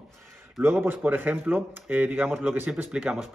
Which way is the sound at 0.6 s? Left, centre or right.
Right.